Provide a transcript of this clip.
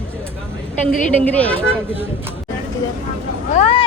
टंगरी डंगरी है.